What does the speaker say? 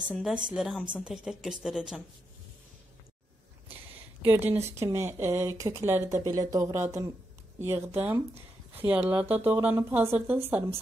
Sizlərə hamısını tək-tək göstərəcəm. Gördüyünüz kimi kökləri də belə doğradım, yığdım. Xiyarlar da doğranıb hazırdır. Sarımsaq.